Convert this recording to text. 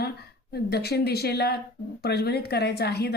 दक्षिण दिशेला प्रज्वलित करायचा आहे.